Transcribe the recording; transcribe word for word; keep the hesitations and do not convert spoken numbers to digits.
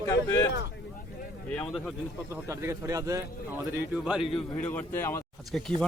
ক্যাম্পে এই আমাদের সব জিনিসপত্র সব চারদিকে ছড়িয়ে আছে। আমাদের YouTuber YouTube video করছে আমাদের। আজকে কি?